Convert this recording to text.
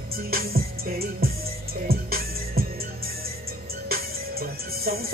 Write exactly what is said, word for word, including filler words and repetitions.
To you, baby, baby. But the song's.